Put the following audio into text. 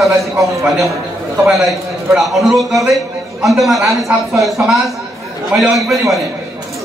सिकाउनुहोस् भन्ने तपाईँलाई एउटा अनुरोध गर्दै अन्तमा रामेछाप सहयोग समाज, मैले अघि पनि भने।